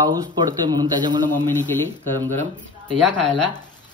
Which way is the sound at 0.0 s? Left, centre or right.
Centre.